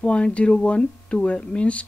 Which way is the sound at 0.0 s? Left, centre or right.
Centre.